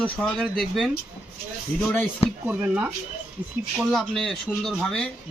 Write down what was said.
সহকারে দেখবেন, ভিডিওটা স্কিপ করবেন না। স্কিপ করলে আপনি সুন্দরভাবে।